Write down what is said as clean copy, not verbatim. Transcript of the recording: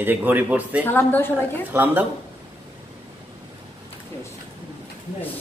এই যে ঘড়ি পড়ছে। সালাম দাও সবাইকে। সালাম দাও।